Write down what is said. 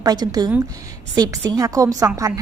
ไปจนถึง 10 สิงหาคม